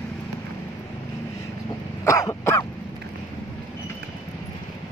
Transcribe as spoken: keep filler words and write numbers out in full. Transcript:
(no speech)